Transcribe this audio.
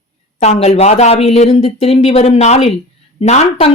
தாங்கள் வாதாபியிலிருந்து திரும்பி வரும் நாளில் நான்